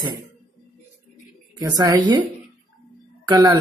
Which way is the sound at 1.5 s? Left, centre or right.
Centre.